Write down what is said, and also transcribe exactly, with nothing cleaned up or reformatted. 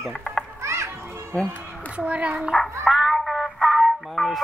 Eh? Suaranya. Manis.